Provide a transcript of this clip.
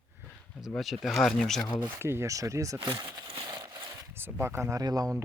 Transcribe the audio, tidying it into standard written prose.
Ось бачите, гарні вже головки, є що різати. Собака нарила он.